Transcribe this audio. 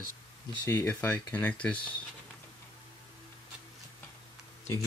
You see, if I connect this to